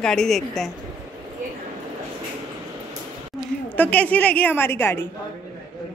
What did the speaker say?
गाड़ी देखते हैं। तो कैसी लगी हमारी गाड़ी?